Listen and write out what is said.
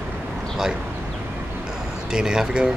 like a day and a half ago.